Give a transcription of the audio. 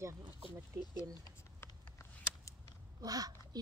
Yang aku matiin. Wah,